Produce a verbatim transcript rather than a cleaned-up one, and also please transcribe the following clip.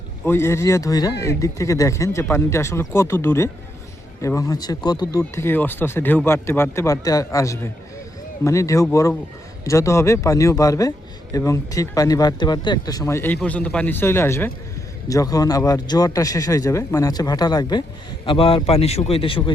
ওই এরিয়া ধইরা এই দিক থেকে দেখেন যে পানিটা আসলে কত দূরে এবং হচ্ছে কত দূর থেকে আস্তে আস্তে ঢেউ বাড়তে বাড়তে বাড়তে আসবে। মানে ঢেউ বড় যত হবে পানিও বাড়বে এবং ঠিক পানি বাড়তে বাড়তে একটা সময় এই পর্যন্ত পানি চলে আসবে। যখন আবার জোয়ারটা শেষ হয়ে যাবে, মানে হচ্ছে ভাটা লাগবে, আবার পানি শুকাইতে শুকাইতে।